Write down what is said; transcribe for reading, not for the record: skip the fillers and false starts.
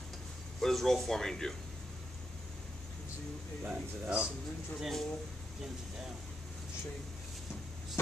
What does roll forming do? Gives you a Flattens it out. cylindrical Thins it down. shape.